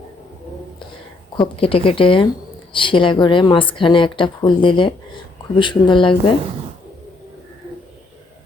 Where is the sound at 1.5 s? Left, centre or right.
Left.